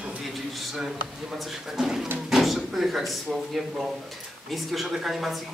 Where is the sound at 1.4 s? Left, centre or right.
Centre.